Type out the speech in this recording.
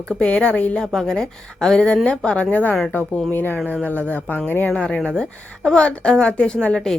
നമുക്ക് പേരറിയില്ല. അപ്പോൾ അങ്ങനെ അവർ തന്നെ പറഞ്ഞതാണ് കേട്ടോ പൂമീനാണ് എന്നുള്ളത്. അപ്പോൾ അങ്ങനെയാണ് അറിയണത്. അപ്പോൾ അത്യാവശ്യം നല്ല ടേസ്റ്റ്.